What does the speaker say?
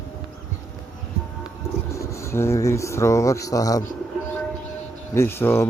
Shri Sarovar Sahib the.